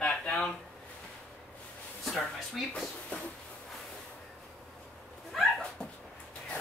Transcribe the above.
Back down, start my sweeps.